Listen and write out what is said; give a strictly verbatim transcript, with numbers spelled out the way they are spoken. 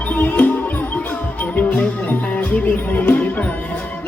เดี๋ยวดูในสายตาที่มีใครอยู่หรือเปล่านะ